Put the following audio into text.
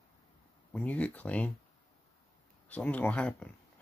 When you get clean, something's going to happen.